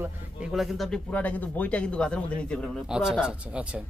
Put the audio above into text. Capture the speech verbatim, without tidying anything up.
এগুলা কিন্তু আপনি পুরাটা কিন্তু বইটা কিন্তু হাতের মধ্যে নিতে পারবেন, পুরাটা। আচ্ছা আচ্ছা আচ্ছা।